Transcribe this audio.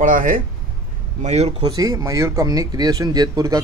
पड़ा है मयूर खोसी, मयूर company creation Jetpur का।